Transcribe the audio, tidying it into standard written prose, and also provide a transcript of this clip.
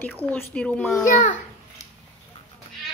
Tikus di rumah. Iya.